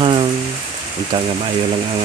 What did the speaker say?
Unta nga maayo lang ang.